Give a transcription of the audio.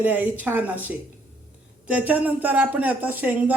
आहे छान असे. त्याच्यानंतर आपण आता शेंगदाणे.